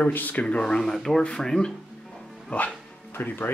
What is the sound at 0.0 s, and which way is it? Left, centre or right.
Speech, left.